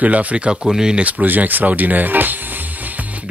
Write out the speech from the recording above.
Que l'Afrique a connu une explosion extraordinaire.